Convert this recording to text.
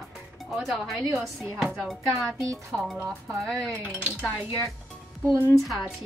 我就喺呢個時候就加啲糖落去，大約半茶匙。